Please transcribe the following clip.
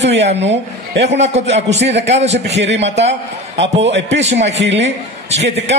Του Ιανού έχουν ακουστεί δεκάδες επιχειρήματα από επίσημα χείλη σχετικά.